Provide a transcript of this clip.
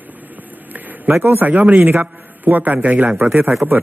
นายก้องศักดิ์ยอดมณีนะครับผู้ว่าการการกีฬาแห่งประเทศไทยก็เปิด